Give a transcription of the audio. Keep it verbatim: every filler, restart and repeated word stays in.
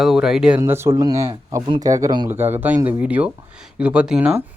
ஒரு ஐடியா இருந்தால் சொல்லுங்கள் அப்படின்னு கேட்குறவங்களுக்காக தான் இந்த வீடியோ. இது பார்த்தீங்கன்னா.